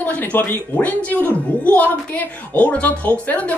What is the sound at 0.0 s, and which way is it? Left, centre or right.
Speech, left.